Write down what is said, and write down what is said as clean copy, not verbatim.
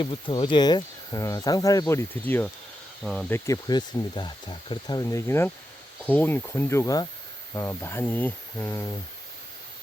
부터 어제 쌍살벌이 드디어 몇 개 보였습니다. 자, 그렇다는 얘기는 고온 건조가 많이.